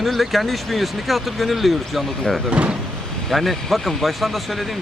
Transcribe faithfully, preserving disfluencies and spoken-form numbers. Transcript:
Gönülle kendi iş bünyesindeki hatır gönülle yürütüyor anladığım Evet. kadarıyla. Yani bakın baştan da söylediğim